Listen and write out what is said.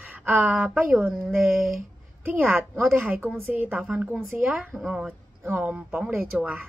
啊，不如你聽日我哋喺公司打返公司啊，我幫你做啊。